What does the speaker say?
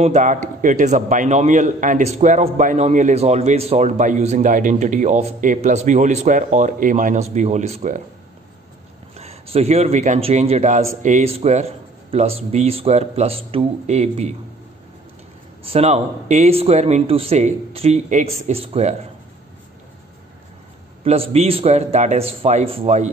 That it is a binomial, and square of binomial is always solved by using the identity of a plus b whole square or a minus b whole square. So here we can change it as a square plus b square plus 2ab. So now a square mean to say 3x square plus b square, that is 5y